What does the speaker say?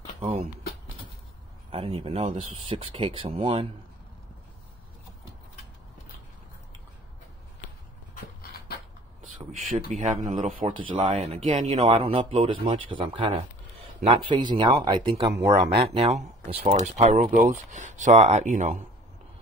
Boom. I didn't even know this was 6 cakes in one. So we should be having a little 4th of July. And again, you know, I don't upload as much because I'm kind of not phasing out. I think I'm where I'm at now as far as pyro goes. So I you know,